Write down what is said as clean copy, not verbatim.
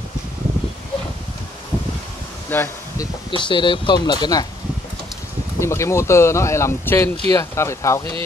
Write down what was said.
Đây, cái CD0 là cái này. Nhưng mà cái motor nó lại nằm trên kia, ta phải tháo cái.